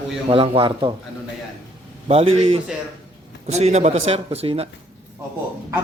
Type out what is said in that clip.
Po yung Walang kwarto. Ano na yan. Bali, Pero ito, sir, kusina ba to, sir? Kusina. Opo.